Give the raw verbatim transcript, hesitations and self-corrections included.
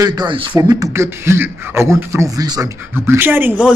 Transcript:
Hey guys, for me to get here, I went through this and you be sharing those.